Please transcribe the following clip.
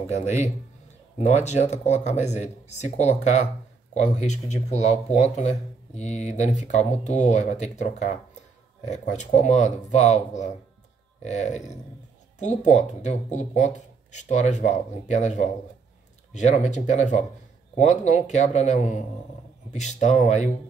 Vendo aí? Não adianta colocar mais ele. Se colocar, corre o risco de pular o ponto, né? E danificar o motor, aí vai ter que trocar corrente de comando, válvula, pula o ponto, entendeu? Pula o ponto, estoura as válvulas, empena as válvulas. Geralmente empena as válvulas. Quando não quebra, né, um pistão, aí.